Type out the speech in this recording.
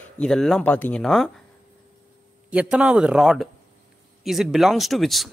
இதெல்லாம் பார்த்தீங்கன்னா எத்தனாவது rod, is it belongs to which?